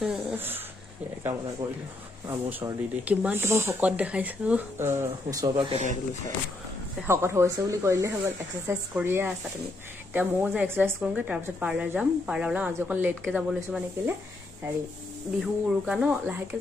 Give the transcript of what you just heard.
এয়াই কামনা কৰিলোঁ। আৰু মোৰ চৰ্দি দি। কিমান তোমাক শকত দেখাইছো। ওচৰৰ পৰা কেমেৰাটো লৈ চাওঁ। শকত হৈছে বুলি কৰিলে হৈ গ'ল, এক্সাৰচাইজ কৰিয়ে আছা তুমি। এতিয়া ময়ো যে এক্সাৰচাইজ কৰোঁগৈ, তাৰপিছত পাৰ্লাৰ যাম। পাৰ্লাৰ ওলাম। আজি অকণ লেটকৈ যাব লৈছোঁ, মানে কেলৈ হেৰি বিহু উৰুকা ন, লাহেকৈ।